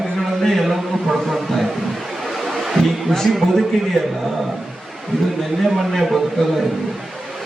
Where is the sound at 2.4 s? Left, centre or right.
Centre.